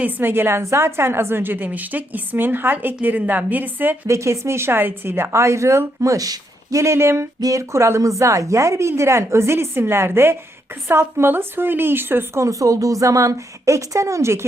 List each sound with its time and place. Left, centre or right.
0.0 s a woman's voice: right
4.0 s speech: right
7.4 s a woman's voice: right
12.4 s a woman's voice: right